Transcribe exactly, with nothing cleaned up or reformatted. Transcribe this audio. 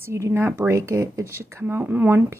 So you do not break it. It should come out in one piece.